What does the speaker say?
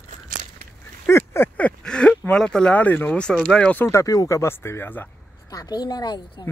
مړه ته لاړې نو اوس ځه یو څو ټپې وکړه، بس دی بیا ځه. ټپې نه راځي.